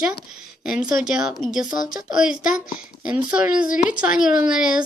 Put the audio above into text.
Soru cevap videosu olacak. O yüzden sorunuzu lütfen yorumlara yazın.